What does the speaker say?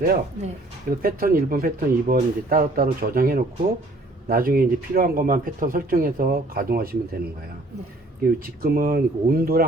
네. 그래서 패턴 1번, 패턴 2번 이제 따로따로 저장해 놓고 나중에 이제 필요한 것만 패턴 설정해서 가동하시면 되는 거예요. 네. 지금은 온도랑.